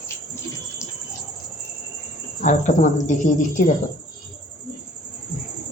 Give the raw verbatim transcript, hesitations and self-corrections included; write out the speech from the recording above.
আর একটা তোমাদের দেখিয়ে দিচ্ছি, দেখো।